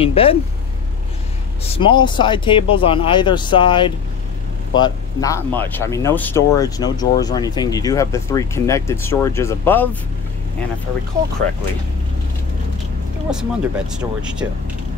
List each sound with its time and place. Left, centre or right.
0.0 s speech: centre
1.6 s speech: centre
13.3 s speech: centre